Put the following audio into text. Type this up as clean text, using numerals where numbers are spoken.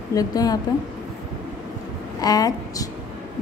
लिख दो यहाँ पे। H।